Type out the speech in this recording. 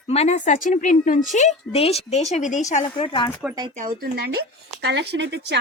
మన సచిన్ ప్రింట్ నుంచి దేశ విదేశాలకు కూడా ట్రాన్స్పోర్ట్ అయితే అవుతుందండి. కలెక్షన్ అయితే.